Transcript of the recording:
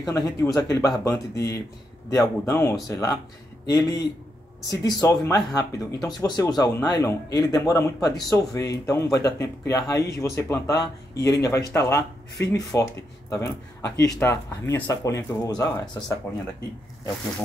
Quando a gente usa aquele barbante de algodão, ou sei lá, ele se dissolve mais rápido. Então, se você usar o nylon, ele demora muito para dissolver. Então, vai dar tempo de criar raiz, de você plantar e ele ainda vai estar lá firme e forte. Tá vendo? Aqui está a minha sacolinha que eu vou usar. Essa sacolinha daqui é o que eu vou